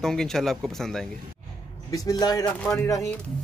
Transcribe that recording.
हूँ कि इंशाल्लाह आपको पसंद आएंगे। बिस्मिल्लाहिर्रहमानिर्रहीम।